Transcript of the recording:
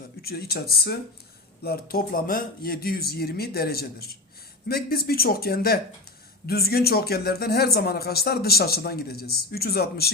İç açılar toplamı 720 derecedir. Demek biz bir çokgende düzgün çokgenlerden her zaman arkadaşlar dış açıdan gideceğiz. 360'ı.